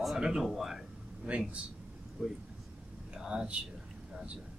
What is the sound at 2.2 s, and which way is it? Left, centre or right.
Speech, centre.